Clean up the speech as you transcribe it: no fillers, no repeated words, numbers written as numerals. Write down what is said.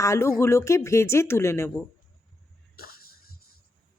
আলুগুলোকে ভেজে তুলে নেব।